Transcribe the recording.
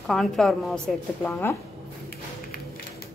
Cornflour மாவு சேர்த்துக்கலாங்க.